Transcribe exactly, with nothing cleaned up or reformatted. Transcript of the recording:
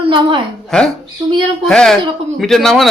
নাম হয়? হ্যাঁ। তুমি যেরকম হ্যাঁ, সেরকমই। মিটের নাম হয় না।